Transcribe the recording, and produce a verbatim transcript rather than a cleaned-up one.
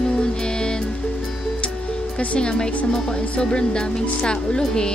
And kasi nga may exam ako and sobrang daming sauluhin.